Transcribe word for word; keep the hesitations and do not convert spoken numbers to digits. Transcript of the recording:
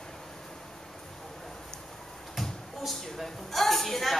二十二十。